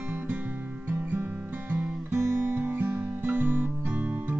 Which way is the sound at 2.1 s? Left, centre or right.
Right.